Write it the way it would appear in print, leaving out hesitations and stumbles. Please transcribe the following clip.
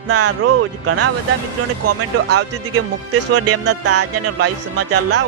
ના રોજ ઘણા બધા મિત્રોની કોમેન્ટો આવતી હતી કે મુક્તેશ્વર ડેમના તાજા અને લાઈવ સમાચાર લાવો.